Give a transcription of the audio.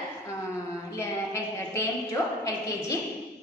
Term 2 LKG.